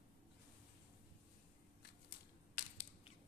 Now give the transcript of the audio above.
(no speech)